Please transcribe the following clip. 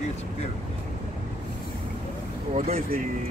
Geçipdir. O da.